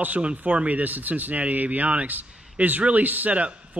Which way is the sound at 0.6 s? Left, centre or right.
Right.